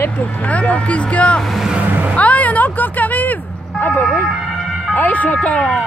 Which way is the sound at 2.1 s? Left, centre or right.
Left.